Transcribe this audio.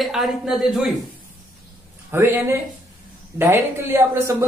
આ રીતના તે જોયું. હવે એને ડાયરેક્ટલી આપણે સંબંધ.